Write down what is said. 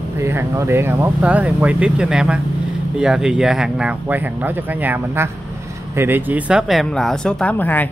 Thì hàng nội địa ngày mốt tới thì em quay tiếp cho anh em ha. Bây giờ thì về hàng nào quay hàng đó cho cả nhà mình ha. Thì địa chỉ shop em là ở số 82.